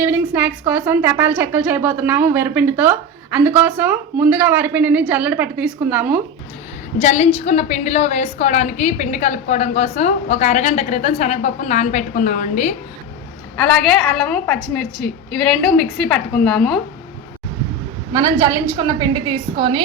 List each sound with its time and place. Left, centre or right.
0.0 s a woman's voice: centre
7.0 s a woman's voice: left
13.6 s a woman's voice: centre
15.8 s a woman's voice: centre
18.1 s a woman's voice: centre